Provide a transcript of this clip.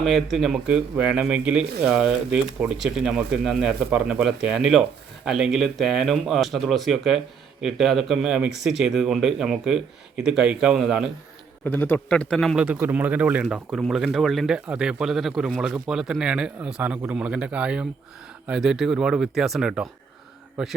സമയത്ത് നമുക്ക് വേണമെങ്കിൽ ഇത് പൊടിച്ചിട്ട് നമുക്ക് ഞാൻ നേരത്തെ പറഞ്ഞ പോലെ തേനിലോ അല്ലെങ്കിൽ തേനും കൃഷ്ണ തുളസിയൊക്കെ ഇട്ട് അതൊക്കെ മിക്സ് ചെയ്തുകൊണ്ട് നമുക്ക് ഇത് കഴിക്കാവുന്നതാണ്. ഇതിന്റെ തൊട്ടടുത്ത് തന്നെ നമ്മളിത് കുരുമുളകിന്റെ വള്ളി ഉണ്ടോ? കുരുമുളകിന്റെ വള്ളിന്റെ അതേപോലെ തന്നെ കുരുമുളക് പോലെ തന്നെയാണ് സാധനം. കുരുമുളകിന്റെ കായും ഇതായിട്ട് ഒരുപാട് വ്യത്യാസമുണ്ട് കേട്ടോ. പക്ഷേ.